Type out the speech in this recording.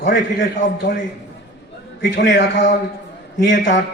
ঘরে ফিরে সব দলে পিছনে রাখাল নিয়ে তার।